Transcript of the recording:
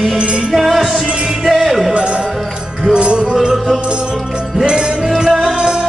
なしでは夜と眠ら。